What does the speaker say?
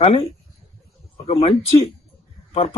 కానీ ఒక మంచి పర్పస్.